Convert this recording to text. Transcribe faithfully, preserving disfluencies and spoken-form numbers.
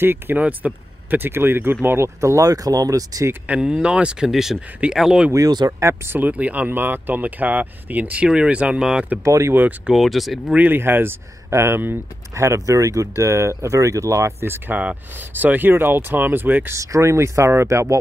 Tick, you know, it's the particularly the good model, the low kilometers tick, and nice condition. The alloy wheels are absolutely unmarked on the car. The interior is unmarked. The bodywork's gorgeous. It really has um, had a very good, uh, a very good life, this car. So here at Oldtimers, we're extremely thorough about what